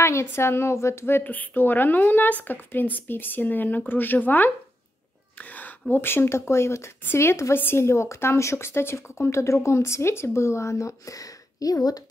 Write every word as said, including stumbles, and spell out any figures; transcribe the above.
Тянется оно вот в эту сторону у нас, как, в принципе, и все, наверное, кружева. В общем, такой вот цвет василек. Там еще, кстати, в каком-то другом цвете было оно. И вот.